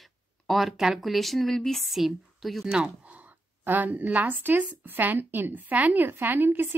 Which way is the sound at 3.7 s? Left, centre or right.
Right.